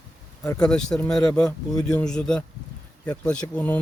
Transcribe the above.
Arkadaşlar merhaba. Bu videomuzda da yaklaşık 10.